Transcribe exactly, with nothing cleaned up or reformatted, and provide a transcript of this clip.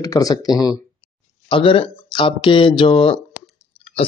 कर सकते हैं। अगर आपके जो।